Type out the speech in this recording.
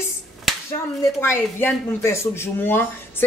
Jan m netwaye vyann pou m fè soup joumou an, se.